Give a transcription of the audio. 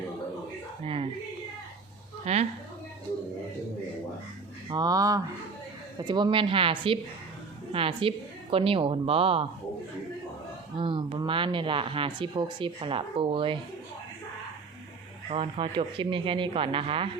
ฮะ อ๋อ ก็สิบ่แม่น 50 กว่านิ้วพุ้นบ่ ประมาณนี้ล่ะ 50 60 พุ้นละปู่เอ้ย ก่อนขอจบคลิปนี้แค่นี้ก่อนนะคะ